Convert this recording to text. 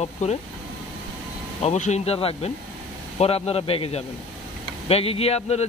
Of করে অবশ্যই inter রাখবেন, পরে আপনারা ব্যাগে যাবেন। ব্যাগে গিয়ে আপনারা